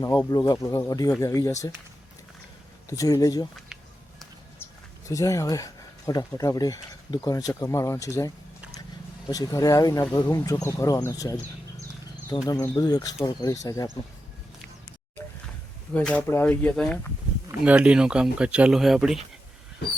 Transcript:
નવો બ્લોગ આપણો 2:30 વાગે આવી જશે, તો જોઈ લેજો. તો જાય હવે ફટાફટ આપણે દુકાને ચક્કર મારવાનું છે, જાય પછી ઘરે આવીને આપણો રૂમ ચોખ્ખો કરવાનો છે આજે. તો હું તમને બધું એક્સપ્લોર કરીશ આજે આપણું. બસ, આપણે આવી ગયા હતા અહીંયા. ગાડીનું કામકાજ ચાલુ છે આપણી.